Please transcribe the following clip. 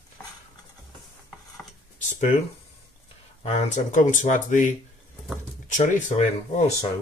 Spoon, and I'm going to add the chorizo in also.